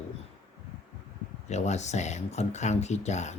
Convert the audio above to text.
เรียกว่าแสงค่อนข้างที่จะ